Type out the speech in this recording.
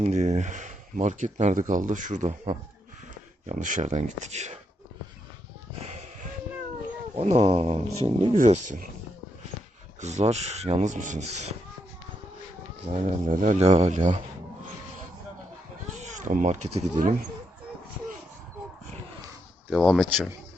Şimdi market nerede kaldı? Şurada. Ha. Yanlış yerden gittik. Ana sen ne güzelsin. Kızlar, yalnız mısınız? La la la la la la. Şuradan markete gidelim. Devam edeceğim.